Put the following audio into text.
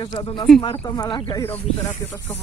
Przyjeżdża do nas Marta Malaga i robi terapię taskową.